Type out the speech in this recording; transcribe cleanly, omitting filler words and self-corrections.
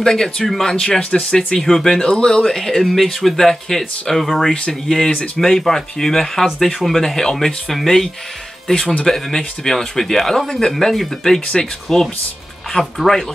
We then get to Manchester City, who have been a little bit hit and miss with their kits over recent years. It's made by Puma. Has this one been a hit or miss for me? This one's a bit of a miss, to be honest with you. I don't think that many of the big six clubs have great